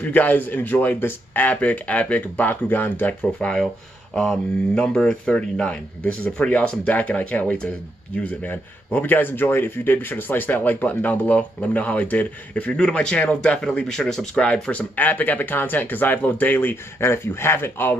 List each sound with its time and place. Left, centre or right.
0.0 s speech: left
3.3 s speech: centre
17.0 s speech: left